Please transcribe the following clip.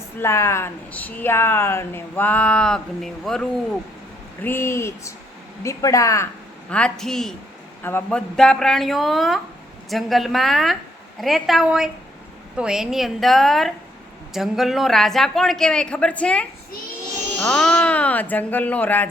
સસલા ને શિયાળ ને વાઘ ને વરુ, રીંછ, દીપડા, હાથી, આવા બધા પ્રાણીઓ જંગલમાં રહેતા હોય. તો એની અંદર જંગલનો રાજા કોણ કહેવાય, ખબર છે? હા, જંગલનો રાજા.